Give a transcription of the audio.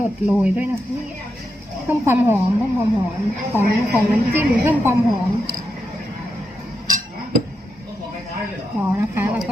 ดโรยด้วยนะคะ เพิ่มความหอมเพิ่มความหอมของน้ำจิ้มเพิ่มความหอม พอนะคะเราก็